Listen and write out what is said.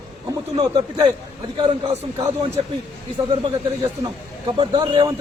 అమ్ముతున్నావు తప్పితే అధికారం కోసం కాదు అని చెప్పి ఈ సందర్భంగా తెలియజేస్తున్నాం. ఖబర్దార్ రేవంత్.